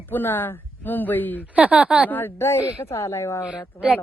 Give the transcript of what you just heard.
पुन्हा मुंबई, डायरेक्टच आलाय वावरात.